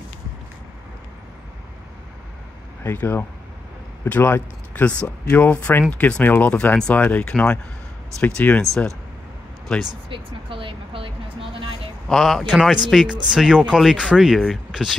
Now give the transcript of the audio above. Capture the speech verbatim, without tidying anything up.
Hey girl. Would you like, because your friend gives me a lot of anxiety, can I speak to you instead? Please. Speak to my colleague. My colleague knows more than I do. Uh, can I speak to your colleague through you? Because